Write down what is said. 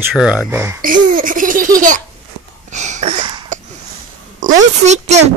Her eyeball. Looks like the.